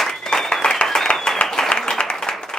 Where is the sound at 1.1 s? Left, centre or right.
Left.